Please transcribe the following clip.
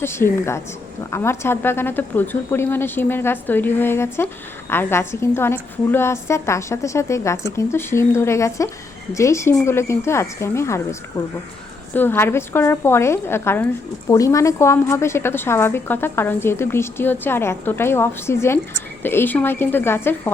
শিম গাছ। তো আমার ছাদ বাগানে তো প্রচুর পরিমাণে শিমের গাছ তৈরি হয়ে গেছে, আর গাছে কিন্তু অনেক ফুলও আসছে, আর তার সাথে সাথে গাছে কিন্তু শিম ধরে গেছে, যেই শিমগুলো কিন্তু আজকে আমি হারভেস্ট করব। তো হারভেস্ট করার পরে, কারণ পরিমাণে কম হবে সেটা তো স্বাভাবিক কথা, কারণ যেহেতু বৃষ্টি হচ্ছে আর এতটাই অফ সিজন, তো এই সময় কিন্তু গাছের ফল।